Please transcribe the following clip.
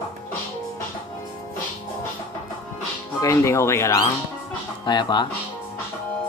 Okay, hindi. Okay ka lang? Kaya pa?